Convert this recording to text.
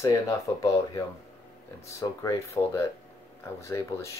Say enough about him, and so grateful that I was able to